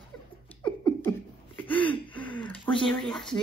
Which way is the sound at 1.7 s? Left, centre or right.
Centre.